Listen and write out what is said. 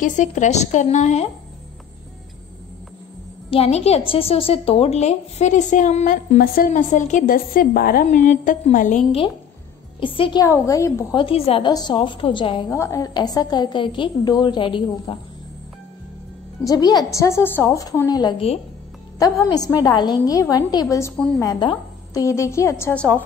से क्रश करना है, यानी कि अच्छे से उसे तोड़ ले। फिर इसे हम मसल मसल के 10 से 12 मिनट तक मलेंगे। इससे क्या होगा, ये बहुत ही ज़्यादा सॉफ्ट हो जाएगा और ऐसा कर करके एक डो रेडी होगा। जब ये अच्छा सा सॉफ्ट होने लगे तब हम इसमें डालेंगे 1 टेबलस्पून मैदा। तो ये देखिए अच्छा सॉफ्ट।